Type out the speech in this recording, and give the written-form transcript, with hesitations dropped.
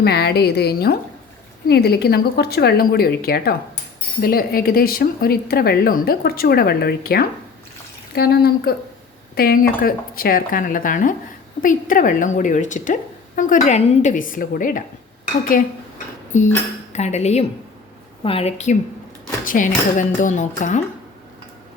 Add ചെയ്ത് കഴിഞ്ഞു. ഇനി ഇതിലേക്ക് നമുക്ക് കുറച്ച് വെള്ളം കൂടി ഒഴിക്കാം കേട്ടോ. ഇതിൽ ഏകദേശം ഒരു ഇത്ര വെള്ളമുണ്ട്, കുറച്ചുകൂടെ വെള്ളം ഒഴിക്കാം, കാരണം നമുക്ക് തേങ്ങയൊക്കെ ചേർക്കാനുള്ളതാണ്. അപ്പോൾ ഇത്ര വെള്ളം കൂടി ഒഴിച്ചിട്ട് നമുക്കൊരു 2 വിസിൽ കൂടി ഇടാം. ഓക്കെ, ഈ കടലയും വാഴയ്ക്കും ചേനയൊക്കെ വെന്തോ നോക്കാം.